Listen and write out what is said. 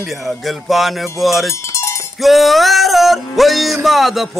Bia gël paan ë Buɔɔric. Cuɔɔr rɔt, wo yï math apuɔ̈u.